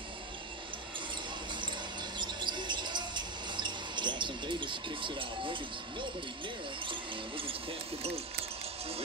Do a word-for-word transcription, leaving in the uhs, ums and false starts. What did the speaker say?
Jackson Davis kicks it out. Wiggins, nobody near him, and Wiggins can't convert.